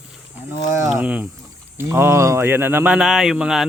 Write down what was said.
Ano kaya? Oh, ayan na naman ah, yung mga